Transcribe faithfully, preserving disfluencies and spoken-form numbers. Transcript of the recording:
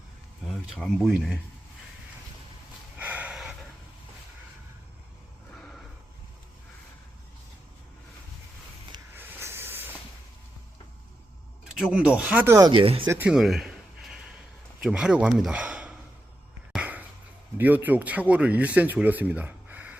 아, 잘 안 보이네. 조금 더 하드하게 세팅을 좀 하려고 합니다. 리어 쪽 차고를 일 센티미터 올렸습니다.